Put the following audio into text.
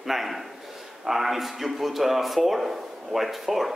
9. And if you put 4, white 4.